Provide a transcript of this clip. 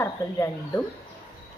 Circle രണ്ടും.